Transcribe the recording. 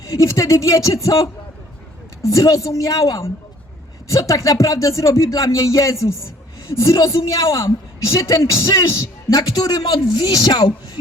I wtedy wiecie co? Zrozumiałam, co tak naprawdę zrobił dla mnie Jezus. Zrozumiałam, że ten krzyż, na którym On wisiał,